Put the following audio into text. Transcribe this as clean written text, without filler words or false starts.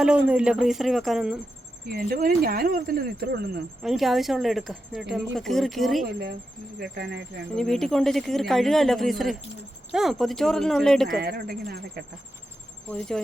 സ്ഥലമൊന്നുമില്ല ഫ്രീസറിൽ വെക്കാനൊന്നും. എന്റെ പോലെ ഞാൻ ഓർത്തില്ല ഇത്ര ഉണ്ടെന്ന്. എനിക്ക് ആവശ്യമുള്ള എടുക്കുക. എന്നിട്ട് നമുക്ക് കീറി കീറി കെട്ടാനായിട്ട്. ഇനി വീട്ടിൽ കൊണ്ടുവച്ച് കീറി കഴുകാമല്ലോ ഫ്രീസറിൽ. ആ, പൊതിച്ചോറിനുള്ള എടുക്കുക. നേരം ഉണ്ടെങ്കിൽ നാളെ കെട്ടാം. പൊതിച്ചോറ്.